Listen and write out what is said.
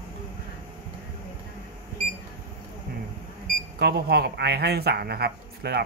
ก็พอๆกับ i 513นะครับ ระดับ